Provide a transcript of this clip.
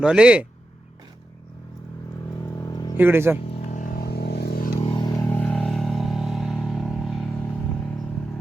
Dolly, इकडे चल.